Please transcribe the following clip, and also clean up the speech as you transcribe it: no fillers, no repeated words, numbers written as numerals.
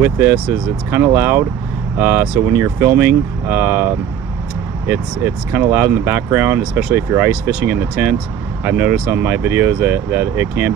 With this is it's kind of loud, so when you're filming, it's kind of loud in the background, especially if you're ice fishing in the tent. I've noticed on my videos that it can